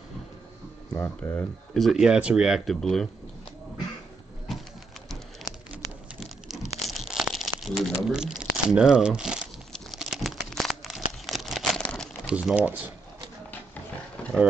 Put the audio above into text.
Not bad. Is it? Yeah, it's a reactive blue. Was it numbered? No. It was not. All